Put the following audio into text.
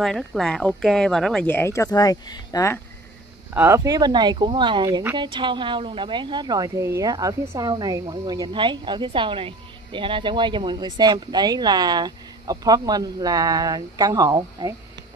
Rất là ok và rất là dễ cho thuê. Đó. Ở phía bên này cũng là những cái townhouse luôn, đã bán hết rồi. Thì ở phía sau này mọi người nhìn thấy, ở phía sau này thì Hana sẽ quay cho mọi người xem. Đấy là apartment, là căn hộ. Đấy.